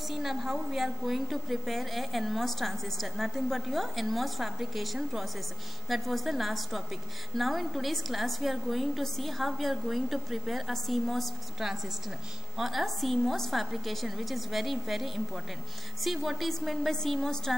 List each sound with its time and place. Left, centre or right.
0.1 s a woman's voice: centre